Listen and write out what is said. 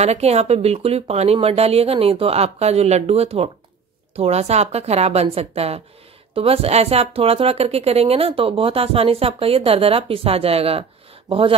रखें यहाँ पे बिल्कुल भी पानी मत डालिएगा, नहीं तो आपका जो लड्डू है थोड़ा सा आपका खराब बन सकता है। तो बस ऐसे आप थोड़ा थोड़ा करके करेंगे ना तो बहुत आसानी से आपका ये दरदरा पिसा जाएगा। बहुत।